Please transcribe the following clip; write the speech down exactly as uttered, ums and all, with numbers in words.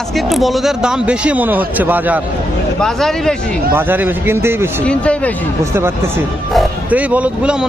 আজকে একটু বলদের দাম বেশি মনে হচ্ছে বাজার। বাজারই বেশি। বাজারে বেশি, কিনতেই বেশি। কিনতেই বেশি। বুঝতে পারতেছি। তো এই বলদগুলো মনে